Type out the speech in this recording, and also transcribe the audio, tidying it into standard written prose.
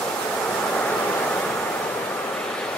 (no speech)